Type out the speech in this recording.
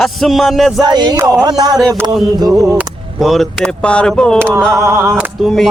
আসমানে যাইও না রে বন্ধু, ধরতে পারবো না তুমি।